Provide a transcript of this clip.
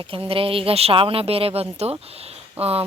ಯಾಕೆಂದರೆ ಈಗ ಶ್ರಾವಣ ಬೇರೆ ಬಂತು.